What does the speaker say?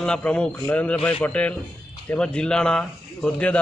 પ્રમુખ નરેન્દ્રભાઈ પટેલ તેમજ જિલ્લાના હોદ્દેદારો.